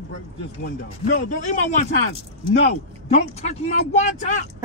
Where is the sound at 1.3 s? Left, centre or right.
Left.